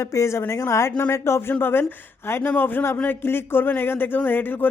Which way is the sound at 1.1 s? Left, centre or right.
Left.